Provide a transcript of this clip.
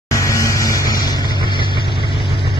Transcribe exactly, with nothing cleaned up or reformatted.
(no speech)